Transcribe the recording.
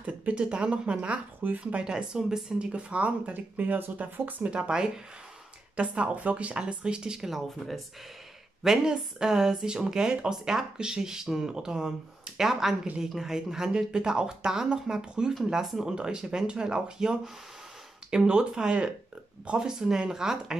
Bitte da nochmal nachprüfen, weil da ist so ein bisschen die Gefahr, und da liegt mir ja so der Fuchs mit dabei, dass da auch wirklich alles richtig gelaufen ist. Wenn es sich um Geld aus Erbgeschichten oder Erbangelegenheiten handelt, bitte auch da nochmal prüfen lassen und euch eventuell auch hier im Notfall professionellen Rat